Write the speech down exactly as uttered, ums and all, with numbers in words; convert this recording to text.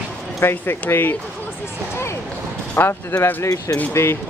Basically, after the revolution, the